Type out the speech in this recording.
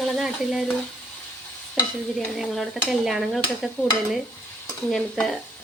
ഞങ്ങളെ നാട്ടിലൊരു സ്പെഷ്യൽ ബിരിയാണി. ഞങ്ങളവിടുത്തെ കല്യാണങ്ങൾക്കൊക്കെ കൂടുതൽ ഇങ്ങനത്തെ.